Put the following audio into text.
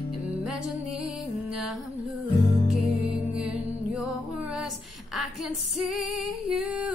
Imagining I'm looking in your eyes, I can see you.